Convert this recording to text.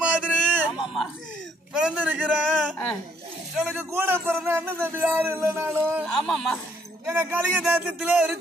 மாதிரி பிறந்திருக்கிறேன். எனக்கு கூட பிறந்த அண்ணன் தம்பி யாரும் இல்லைனாலும் ஆமாம்மா எங்க கலிங்க தேசத்துல.